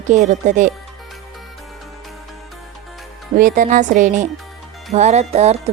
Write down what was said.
ಇರುತ್ತದೆ. ವೇತನ ಶ್ರೇಣಿ: ಭಾರತ್ ಅರ್ತ್.